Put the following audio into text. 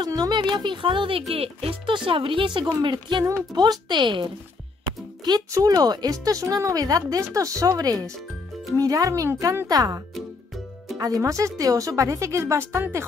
No me había fijado de que esto se abría y se convertía en un póster. ¡Qué chulo! Esto es una novedad de estos sobres. Mirad, me encanta. Además, este oso parece que es bastante